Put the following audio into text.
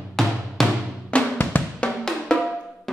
(no speech)